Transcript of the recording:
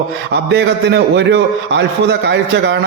അദ്ദേഹത്തിന് ഒരു അത്ഭുത കാഴ്ച കാണാൻ.